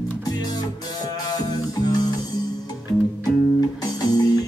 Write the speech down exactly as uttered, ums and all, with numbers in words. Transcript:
Feel grass now.